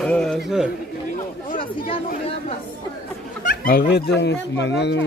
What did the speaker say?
Ahora sí ya no me hablas. Aquí estamos mandando.